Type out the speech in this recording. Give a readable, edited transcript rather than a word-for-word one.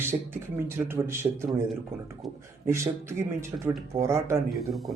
శక్తికి మించినటువంటి శత్రువుని ఎదుర్కొన్నట్టుకు, నీ శక్తికి మించినటువంటి పోరాటాన్ని ఎదుర్కొ.